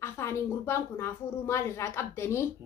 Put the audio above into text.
Afaaniin gurbaan kun haa fuudhuu maalirraa qabdanii?